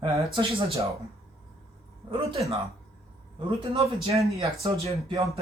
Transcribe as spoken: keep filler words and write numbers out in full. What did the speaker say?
E, Co się zadziało? Rutyna. Rutynowy dzień, jak co dzień, piątek.